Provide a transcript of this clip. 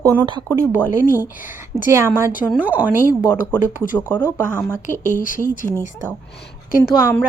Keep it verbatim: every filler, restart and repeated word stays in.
কোনো ঠাকুরই বলেনি যে আমার জন্য অনেক বড় করে পুজো করো বা আমাকে এই সেই জিনিস দাও, কিন্তু আমরা।